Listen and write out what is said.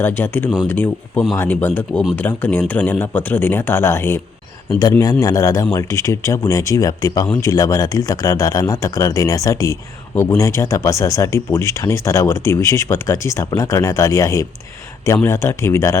राज्यातील नोंदणी उपमहानिबंधक व मुद्रांक नियंत्रण यांना पत्र देण्यात आलं आहे. दरम्यान ज्ञानराधा मल्टीस्टेटच्या गुन्ह्याची व्याप्ती पाहून जिल्हाभरातील तक्रारदारांना तक्रार देण्यासाठी व गुन्ह्याच्या तपासासाठी पोलीस ठाणे स्तरावरती विशेष पथकाची स्थापना करण्यात आली आहे. त्यामुळे आता ठेवीदारांना.